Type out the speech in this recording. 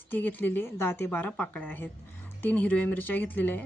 ती घेतलेली, 10 ते 12 पाकळ्या आहेत. 3 हिरव्या मिरच्या घेतलेल्या आहे.